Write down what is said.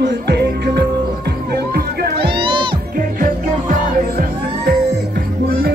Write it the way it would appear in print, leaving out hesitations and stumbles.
देख लो।